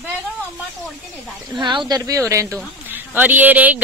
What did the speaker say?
हाँ उधर भी हो रहे हैं तो। और ये रे।